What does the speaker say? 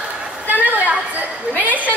北名古屋発夢列車。